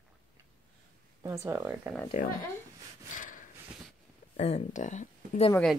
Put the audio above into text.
That's what we're gonna do. And then we're gonna